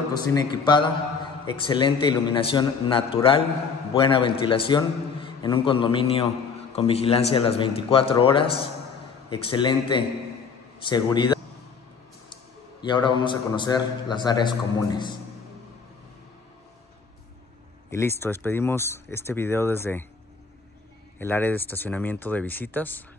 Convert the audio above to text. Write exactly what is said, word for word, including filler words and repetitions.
Cocina equipada, excelente iluminación natural, buena ventilación, en un condominio con vigilancia a las veinticuatro horas, excelente seguridad. Y ahora vamos a conocer las áreas comunes. Y listo, despedimos este video desde el área de estacionamiento de visitas.